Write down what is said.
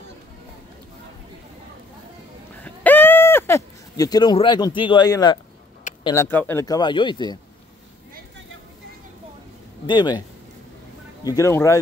Yo quiero un ride contigo ahí en el caballo, ¿oíste? Dime. Yo quiero un ride.